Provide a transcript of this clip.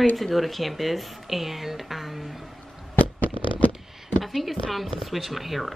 Ready to go to campus, and I think it's time to switch my hair.